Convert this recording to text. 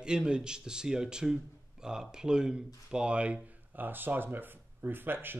Image the CO2 plume by seismic reflection.